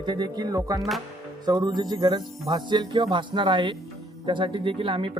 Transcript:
इथे देखील लोकांना सौर ऊर्जेची गरज भासेल किंवा भासणार आहे. त्यासाठी देखील आम्ही.